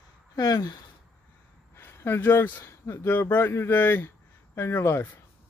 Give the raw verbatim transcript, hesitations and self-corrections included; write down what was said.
And, and jokes to brighten your day and your life.